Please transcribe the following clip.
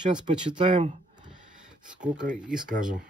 Сейчас почитаем, сколько, и скажем.